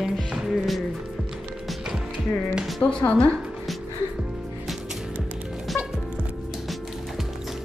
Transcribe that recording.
是多少呢？